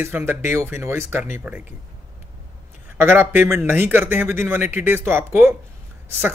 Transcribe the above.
From the day of invoice करनी पड़ेगी। अगर आप पेमेंट नहीं करते हैं with in 180 days तो आपको।